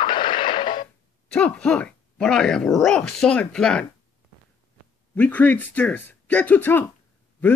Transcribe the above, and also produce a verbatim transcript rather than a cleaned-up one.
Top high, but I have a rock solid plan. We create stairs. Get to top.